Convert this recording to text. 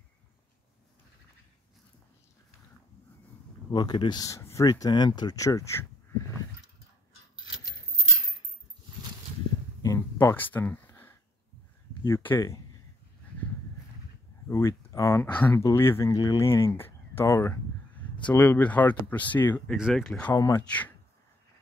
Look at this free to enter church in Buxton, UK, with an unbelievably leaning tower. It's a little bit hard to perceive exactly how much.